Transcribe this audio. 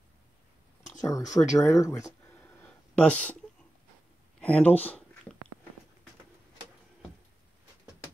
It's our refrigerator with bus handles.